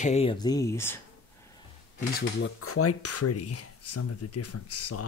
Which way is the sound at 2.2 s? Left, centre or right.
Left.